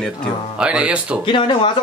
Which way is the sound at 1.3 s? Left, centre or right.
Left.